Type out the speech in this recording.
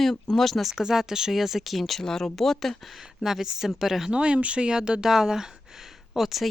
Можна сказати, що я закінчила роботи, навіть з цим перегноєм, що я додала. Оце.